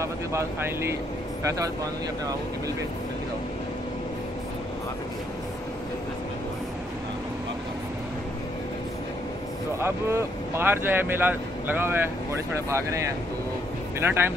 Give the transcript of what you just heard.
के बाद फाइनली फैसलाबाद पहुँच गई अपने मामू की मिल पे। जल्दी आओ। तो अब बाहर जो है मेला लगा हुआ है, घोड़े छोड़े भाग रहे हैं, तो बिना टाइम।